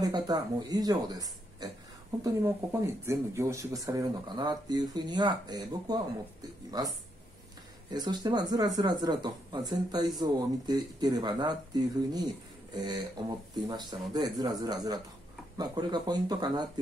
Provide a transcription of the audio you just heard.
れ方もう以上です。本当にもうここに全部凝縮されるのかなっていうふうには、僕は思っています。そしてずらずらずらと、全体像を見ていければなっていうふうに、思っていましたので、ずらずらずらと、これがポイントかなって。